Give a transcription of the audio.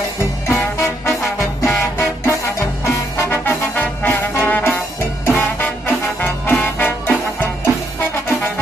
(no speech)